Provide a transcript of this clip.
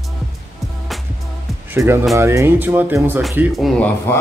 Chegando na área íntima, temos aqui um